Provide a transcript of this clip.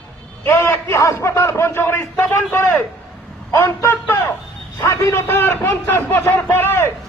এই একটি হাসপাতাল পঞ্চগড়ে স্থাপন করে অন্তত স্বাধীনতার 50 বছর পরে।